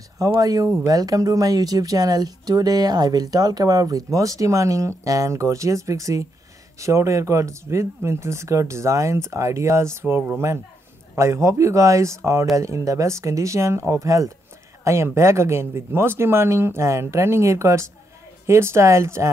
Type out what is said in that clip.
How are you? Welcome to my YouTube channel. Today I will talk about with most demanding and gorgeous pixie short haircuts with pencil skirt designs ideas for women. I hope you guys are well in the best condition of health. I am back again with most demanding and trending haircuts, hairstyles.